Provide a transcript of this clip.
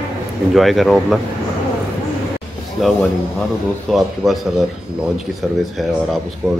Enjoy कर रहा हूँ अपना। अस्सलाम वालेकुम। हाँ तो दोस्तों, आपके पास अगर लॉन्च की सर्विस है और आप उसको